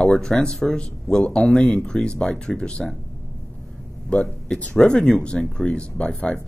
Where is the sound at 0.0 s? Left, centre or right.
Centre.